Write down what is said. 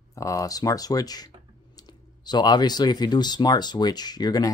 Smart switch. So obviously if you do smart switch, you're gonna